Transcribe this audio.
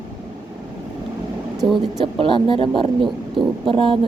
ചോദിച്ചപ്പോൾ അന്നേരം പറഞ്ഞു സൂപ്പറാന്ന്.